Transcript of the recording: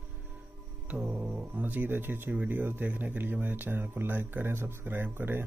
तो मज़ीद अच्छी अच्छी वीडियोस देखने के लिए मेरे चैनल को लाइक करें, सब्सक्राइब करें।